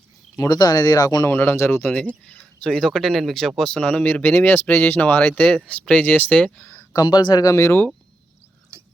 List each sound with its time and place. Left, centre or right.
0.3 s speech: left
1.3 s speech: left
1.9 s speech: centre
6.9 s speech: left
7.4 s speech: left
8.7 s pig: right